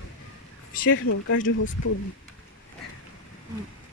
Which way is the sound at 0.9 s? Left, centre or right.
Left.